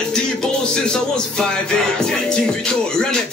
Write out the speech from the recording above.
Debo since I was 5'8". Things we don't run it.